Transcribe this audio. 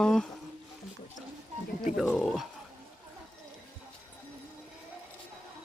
ఇదిగో.